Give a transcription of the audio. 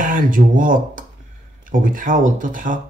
زعل جواك وبتحاول تضحك.